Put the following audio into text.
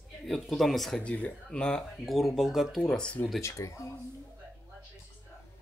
И вот куда мы сходили? На гору Болгатура с Людочкой.